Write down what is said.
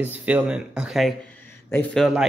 Is feeling, okay? They feel like